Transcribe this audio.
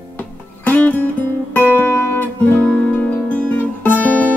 (no speech)